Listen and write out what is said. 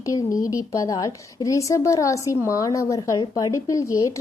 நீடிப்பதால் ரிஷபராசி மாணவர்கள் படிப்பில் ஏற்ற.